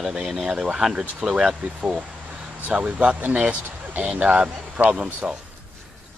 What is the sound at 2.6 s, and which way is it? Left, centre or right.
Speech, right.